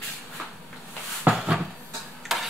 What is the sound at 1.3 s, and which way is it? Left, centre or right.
Cupboard open or close, centre.